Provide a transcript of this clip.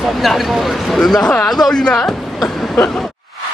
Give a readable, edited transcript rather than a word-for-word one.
I'm not a tourist. Nah, I know you're not.